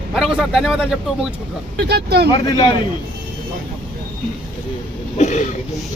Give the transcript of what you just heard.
మరొకసారి ధన్యవాదాలు చెప్తూ ముగించుకుంటున్నాను.